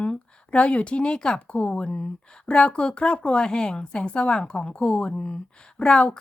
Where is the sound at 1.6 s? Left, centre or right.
Left.